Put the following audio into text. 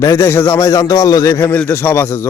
বাড়িতে এসে জামাই জানতে পারলো যে এই ফ্যামিলিতে সব আছে।